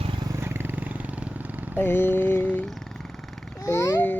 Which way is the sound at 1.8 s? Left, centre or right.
Left.